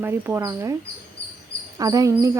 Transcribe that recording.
மாதிரி போகிறாங்க. அதான் இன்றைக்கி.